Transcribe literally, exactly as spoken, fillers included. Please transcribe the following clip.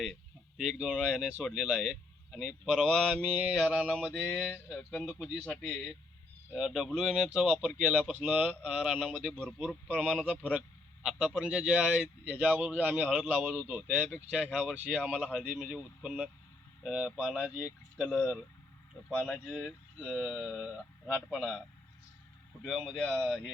ते एक दोन वेळा ह्याने सोडलेलं आहे. आणि परवा आम्ही या रानामध्ये अ, कंदकुजीसाठी डब्ल्यू एम एफचा वापर केल्यापासून रानामध्ये भरपूर प्रमाणाचा फरक, आतापर्यंत जे आहे, याच्या अगोदर जे आम्ही हळद लावत होतो त्यापेक्षा ह्या वर्षी आम्हाला हळदी म्हणजे उत्पन्न, अ, पानाची कलर, पानाचे अ, राटपणा, फुटव्यामध्ये अ, हे.